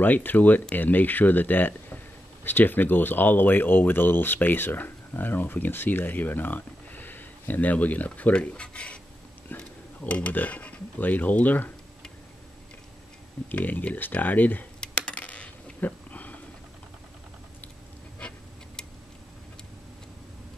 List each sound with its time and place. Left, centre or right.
0.0 s speech: left
13.5 s speech: left
14.8 s coin: centre